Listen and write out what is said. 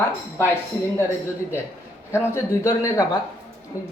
22 সিলিন্ডারে যদি দেন, এখানে হচ্ছে দুই ধরনের রাবার।